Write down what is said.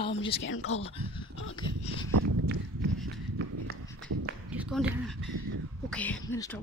I'm just getting cold. Okay. Just going down. Okay, I'm gonna stop.